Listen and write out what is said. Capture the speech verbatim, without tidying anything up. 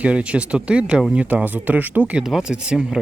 Чистоти для унітазу три штуки двадцять сім гривень.